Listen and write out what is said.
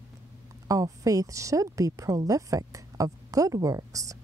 Our faith should be prolific of good works.